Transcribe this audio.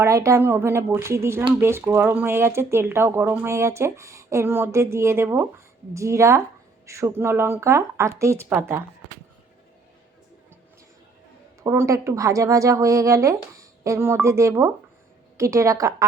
কড়াইটা আমি ওভেনে বসিয়ে দিয়েছিলাম, বেশ গরম হয়ে গেছে, তেলটাও গরম হয়ে গেছে। এর মধ্যে দিয়ে দেব জিরা, শুকনো লঙ্কা আর তেজপাতা। ফোড়নটা একটু ভাজা ভাজা হয়ে গেলে এর মধ্যে দেব কেটে রাখা।